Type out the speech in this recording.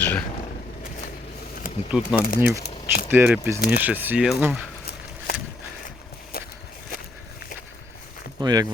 Тут на днів 4 пізніше сіяно. Ну, як